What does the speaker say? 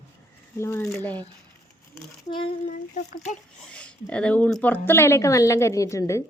നല്ല മണമുണ്ടല്ലേ? അത് പുറത്തുള്ള ഇലയൊക്കെ നല്ല കരിഞ്ഞിട്ടുണ്ട്.